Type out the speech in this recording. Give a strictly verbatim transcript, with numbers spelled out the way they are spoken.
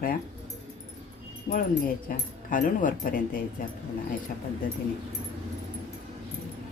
वळून घ्यायच्या, खालून वरपर्यंत यायचं आपल्याला अशा पद्धतीने.